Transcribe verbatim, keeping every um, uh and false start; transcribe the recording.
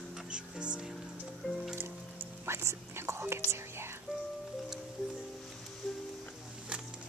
Should I stand up? Once Nicole gets here, yeah.